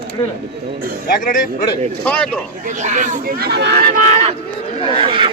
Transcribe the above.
Back ready ready.